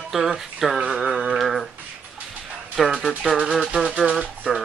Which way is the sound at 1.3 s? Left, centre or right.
Centre.